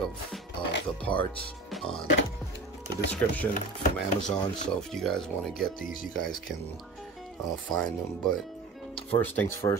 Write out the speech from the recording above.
Of the parts on the description from Amazon, so if you guys want to get these, you guys can find them. But first things first.